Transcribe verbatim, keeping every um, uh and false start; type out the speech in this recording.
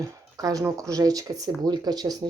Кожного кружечка цибулька, чесничок.